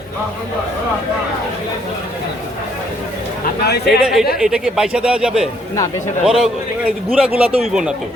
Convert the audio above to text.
এটা এটা এটা কি বাইসা দেওয়া যাবে? না, বেশি। বড় গুড়া গুলা তো হইব না তো।